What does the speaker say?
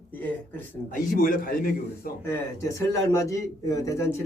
예, 그렇습니다. 아, 25일 날 갈매기 그래서. 예, 저 설날 맞이 대잔치를.